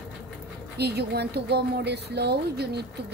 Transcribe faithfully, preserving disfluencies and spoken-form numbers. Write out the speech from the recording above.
If you want to go more slow, you need to